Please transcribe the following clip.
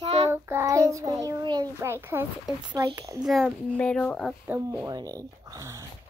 So guys, really, really bright because it's like the middle of the morning.